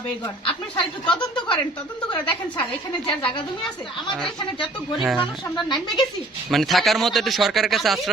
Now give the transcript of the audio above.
এই ঘর। আপনি স্যার একটু তদন্ত করেন, তদন্ত করে দেখেন স্যার, এখানে যার জায়গা জমি আছে, আমাদের এখানে যত গরিব মানুষ আমরা নামে গেছি, মানে থাকার মতো একটু সরকারের কাছে আশ্রয়।